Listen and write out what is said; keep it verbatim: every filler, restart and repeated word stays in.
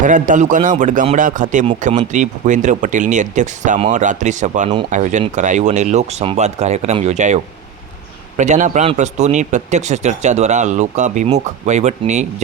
થરાદ તાલુકાના વડગામડા ખાતે મુખ્યમંત્રી ભૂપેન્દ્ર પટેલની અધ્યક્ષતામાં રાત્રિ સભાનું આયોજન કરાયું અને લોકસંવાદ કાર્યક્રમ યોજાયો. પ્રજાના પ્રાણ પ્રશ્નોની પ્રત્યક્ષ ચર્ચા દ્વારા લોકાભિમુખ વહીવટની.